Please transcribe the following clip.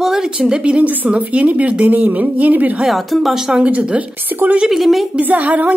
İçinde birinci sınıf yeni bir deneyimin, yeni bir hayatın başlangıcıdır. Psikoloji bilimi bize herhangi